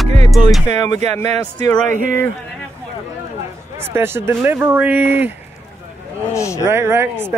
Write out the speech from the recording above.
Okay, Bully fam, we got Man of Steel right here. Special delivery. Right.